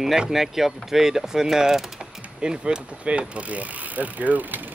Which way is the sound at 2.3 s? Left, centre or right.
Right.